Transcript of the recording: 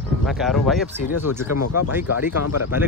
मैं कह रहा हूँ भाई अब सीरियस हो चुका है मौका। भाई गाड़ी कहाँ पर है? पहले।